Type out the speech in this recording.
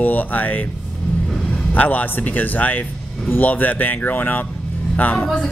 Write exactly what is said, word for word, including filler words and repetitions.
I I lost it because I loved that band growing up. Um,